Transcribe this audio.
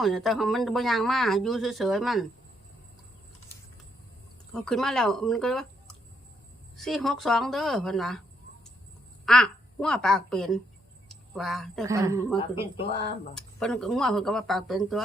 เนี่ยแต่ของมันบ่ย่างมาอยู่เฉยๆมันเขาขึ้นมาแล้วมันก็ว่า462เด้อเพิ่นว่าอ่ะงัวปากเป็นว่าแต่ฝันมาขึ้น เป็นตัวบ่ เพิ่นก็งัวเพิ่นก็ว่าปากเป็นตัว